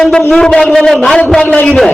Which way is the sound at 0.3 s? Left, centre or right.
Centre.